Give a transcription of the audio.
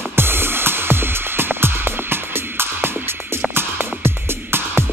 (no speech)